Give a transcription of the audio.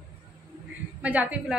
मैं जाती हूँ फिलहाल।